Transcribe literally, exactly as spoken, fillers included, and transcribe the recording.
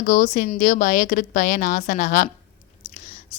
கோசிந்தியோ பயகிருத் பயநாசனக.